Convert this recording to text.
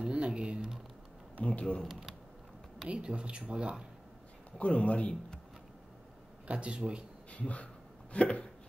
Non è che. Non te lo rompo. E io te lo faccio pagare. Quello è un marino. Cazzi suoi.